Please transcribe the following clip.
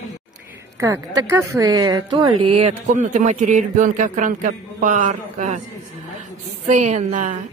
Как-то кафе, туалет, комнаты матери и ребенка, охранка парка, сцена.